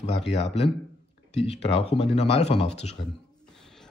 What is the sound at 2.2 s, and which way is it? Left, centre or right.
Speech, left.